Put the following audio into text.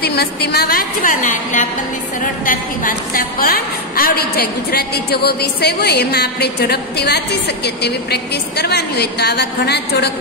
મસ્તીમાં વાંચવાના, એટલે આપણને સરળતાથી વાંચતા પણ આવડી જાય. ગુજરાતી જેવો વિષય હોય એમાં આપણે ઝડપથી વાંચી શકીએ તેવી પ્રેક્ટિસ કરવાની હોય તો આવા ઘણા જોડક.